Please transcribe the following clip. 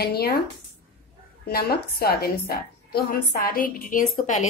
धनिया, नमक स्वाद अनुसार। तो हम सारे इंग्रेडिएंट्स को पहले।